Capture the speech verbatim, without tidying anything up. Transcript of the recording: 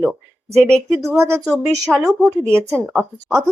যে ব্যক্তি দু হাজার চব্বিশ সালেও ভোট দিয়েছেন, অথচ।